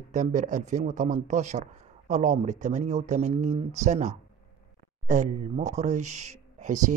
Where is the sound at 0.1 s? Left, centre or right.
Right.